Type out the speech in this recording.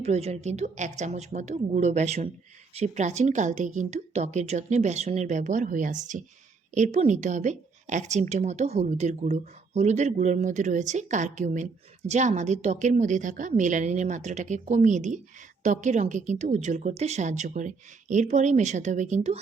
প্রয়োজন কিন্তু 1 চামচ মতো গুঁড়ো বেসন। সেই প্রাচীনকাল থেকে কিন্তু ত্বকের যত্নে বেসনের ব্যবহার হয়ে আসছে। এরপর নিতে হবে 1 চিমটে মতো হলুদের গুঁড়ো। হলুদের গুঁড়োর মধ্যে রয়েছে কারকিউমিন, যা আমাদের ত্বকের মধ্যে থাকা মেলানিনের মাত্রাটাকে কমিয়ে দিয়ে ত্বকের রঙকে কিন্তু উজ্জ্বল করতে সাহায্য করে। এরপরেই মেশাতে হবে কিন্তু।